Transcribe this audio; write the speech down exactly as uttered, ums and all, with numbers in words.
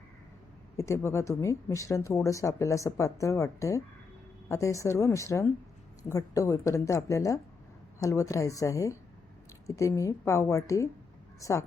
इथे बघा तुम्ही, मिश्रण थोडंसं आपल्याला असं पातळ वाटतंय. आता हे सर्व मिश्रण घट्ट होईपर्यंत आपल्याला हलवत राहायचं आहे. इथे मी पाव वाटी साखर.